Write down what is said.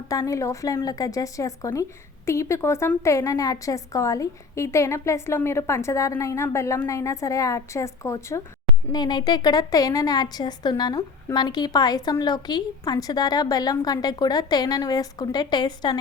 మొత్తాన్ని లో ఫ్లేమ్లోకి అడ్జస్ట్ చేసుకొని తీపి కోసం తేనెని యాడ్ చేసుకోవాలి. ఈ తేనె ప్లేస్లో మీరు పంచదారనైనా బెల్లంనైనా సరే యాడ్ చేసుకోవచ్చు. నేనైతే ఇక్కడ తేనెని యాడ్ చేస్తున్నాను. మనకి ఈ పాయసంలోకి పంచదార బెల్లం కంటే కూడా తేనెను వేసుకుంటే టేస్ట్ అనేది.